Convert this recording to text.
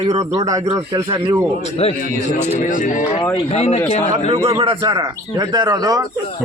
ಆಗಿರೋ ದೊಡ್ಡ ಆಗಿರೋ ಕೆಲಸ ನೀವು ತಪ್ಪು ತಿಳ್ಕೊಬೇಡ ಸರ್ ಹೇಳ್ತಾ ಇರೋದು.